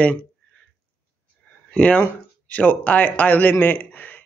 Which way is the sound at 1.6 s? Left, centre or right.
Left.